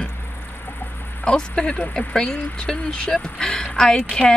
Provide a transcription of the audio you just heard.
Ausbildung, apprenticeship, I can.